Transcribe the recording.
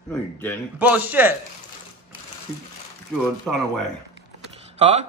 No, you didn't. Bullshit. You threw a ton away. Huh?